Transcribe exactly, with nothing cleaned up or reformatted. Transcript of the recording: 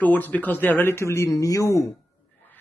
Towards because they are relatively new.